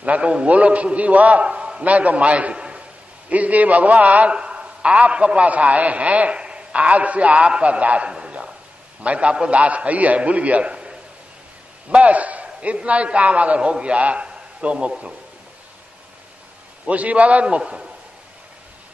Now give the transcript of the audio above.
ना तो वो लोग सुखी हुआ, ना तो मैं सुखी। इसलिए भगवान आपके पास आए हैं, आज से आपका दास बन जाओ। मैं तो आपको दास है ही है, भूल गया था। बस इतना ही काम अगर हो गया तो मुक्त हो, उसी वक्त मुक्त हो।